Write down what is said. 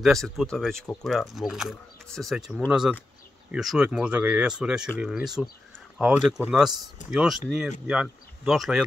10 puta već koliko ja mogu da se sećam unazad. Još uvek možda ga jesu rešili ili nisu, a ovde kod nas još nije došla jedna.